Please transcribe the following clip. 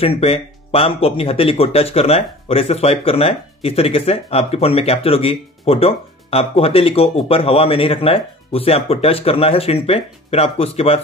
Screen पे palm को, अपनी हथेली को टच करना है और ऐसे स्वाइप करना है। इस तरीके से आपके फोन में कैप्चर होगी फोटो। आपको हथेली को ऊपर हवा में नहीं रखना है, उसे आपको टच करना है स्क्रीन पे। फिर आपको उसके बाद